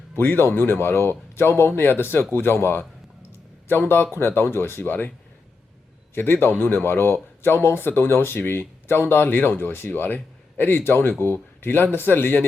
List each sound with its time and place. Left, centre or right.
0.2 s speech: left
6.1 s speech: left